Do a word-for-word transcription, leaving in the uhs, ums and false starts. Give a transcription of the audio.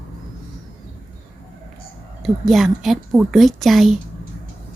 ทุกอย่างแอดพูดด้วยใจ